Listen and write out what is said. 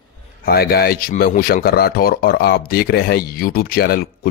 Hi guys, मैं हूं शंकर राठौर और आप देख रहे हैं यूट्यूब चैनल।